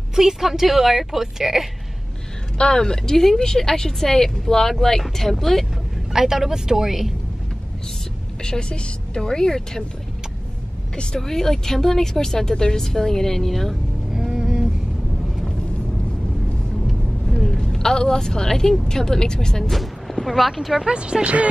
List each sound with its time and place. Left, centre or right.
0.1 s a woman's voice: centre
2.5 s speech: left
2.8 s a woman's voice: centre
5.3 s speech: centre
6.1 s a woman's voice: centre
8.5 s a woman's voice: left
11.1 s speech: centre
14.1 s vehicle: centre
17.6 s a woman's voice: left
19.7 s speech: centre
20.8 s speech: right